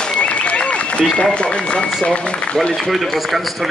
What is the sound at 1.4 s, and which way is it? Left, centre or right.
Run, left.